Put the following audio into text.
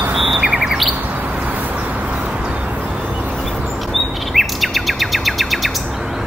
(no speech)